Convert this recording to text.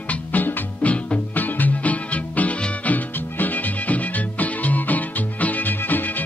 (no speech)